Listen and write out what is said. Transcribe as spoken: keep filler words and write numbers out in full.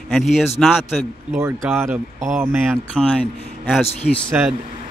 And he is not the Lord God of all mankind, as he said.